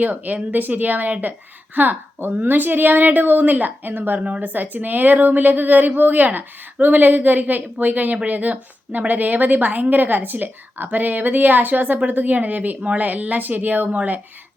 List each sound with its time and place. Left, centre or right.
0.0 s speech: right
4.2 s speech: right